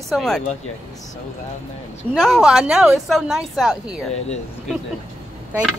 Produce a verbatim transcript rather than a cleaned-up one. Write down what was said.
Hey, you're So much. lucky. It's so loud in there and it's crazy. No, I know. It's so nice out here. Yeah, it is. It's a good day. Thank you.